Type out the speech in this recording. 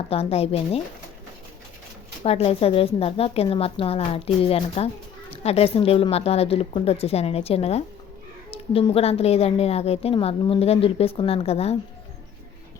మొత్తం అంతా అయిపోయింది. బట్టలు అవి చదివేసిన తర్వాత కింద మొత్తం అలా టీవీ వెనక ఆ డ్రెస్సింగ్ టేబుల్ మొత్తం అలా దులుపుకుంటూ వచ్చేసానండి చిన్నగా. దుమ్ము కూడా అంత లేదండి నాకైతే. నేను ముందుగానే దులిపేసుకున్నాను కదా.